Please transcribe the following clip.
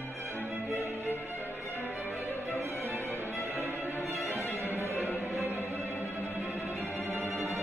(no speech)